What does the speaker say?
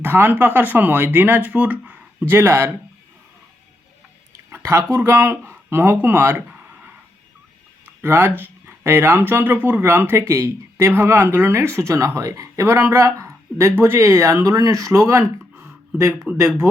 ধান পাকার সময় দিনাজপুর জেলার ঠাকুরগাঁও মহকুমার রামচন্দ্রপুর গ্রাম থেকেই তেভাগা আন্দোলনের সূচনা হয়। এবার আমরা দেখব যে এই আন্দোলনের স্লোগান দেখব।